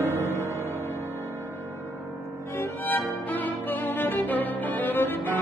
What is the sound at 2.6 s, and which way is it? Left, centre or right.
Violin, left.